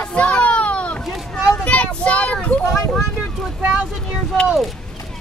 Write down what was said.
Just know that that water is 500 to 1,000 years old.